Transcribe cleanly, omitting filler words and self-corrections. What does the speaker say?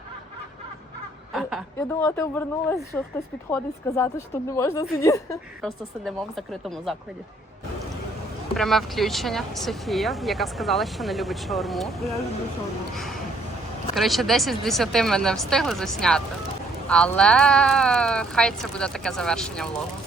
Я думала, ти обернулась, що хтось підходить сказати, що тут не можна сидіти. Просто сидимо в закритому закладі. Пряме включення. Софія, яка сказала, що не любить шаурму. Я люблю шаурму. Коротше, 10 з 10 ми не встигли засняти, але хай це буде таке завершення влогу.